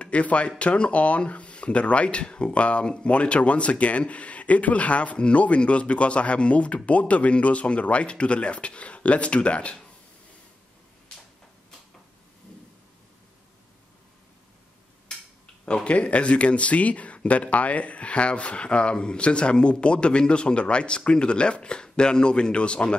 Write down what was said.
If I turn on the right monitor once again, it will have no windows because I have moved both the windows from the right to the left. Let's do that. Okay, as you can see that I have, since I have moved both the windows from the right screen to the left, there are no windows on the